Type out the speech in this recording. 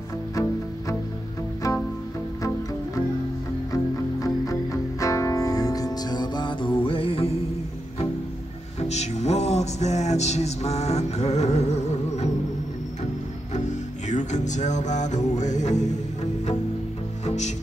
You can tell by the way she walks that she's my girl. You can tell by the way she